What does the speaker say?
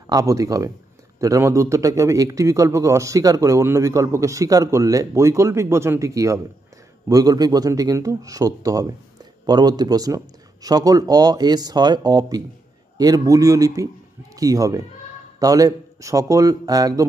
আপতিক হবে। তো এটার মধ্যে উত্তরটা কী হবে? একটি বিকল্পকে অস্বীকার করে অন্য বিকল্পকে স্বীকার করলে বৈকল্পিক বচনটি কী হবে? বৈকল্পিক বচনটি কিন্তু সত্য হবে। পরবর্তী প্রশ্ন, সকল অ এস হয় অ পি এর বুলীয় লিপি কী হবে? তাহলে সকল একদম।